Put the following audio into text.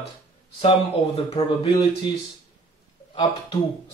Sum of the probabilities up to.